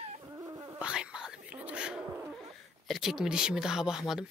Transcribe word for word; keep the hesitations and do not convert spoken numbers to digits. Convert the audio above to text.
Bakayım bakalım öyle dur. Erkek mi dişi mi daha bakmadım.